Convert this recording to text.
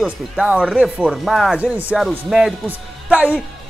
Hospital, reformar, gerenciar os médicos. Tá aí.